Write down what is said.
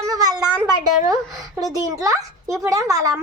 వాళ్ళ నాన్న పడ్డారు ఇప్పుడు దీంట్లో. ఇప్పుడేం వాళ్ళ అమ్మ.